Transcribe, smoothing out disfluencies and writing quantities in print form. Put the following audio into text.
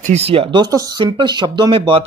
Anaesthesia. दोस्तों simple शब्दों में बात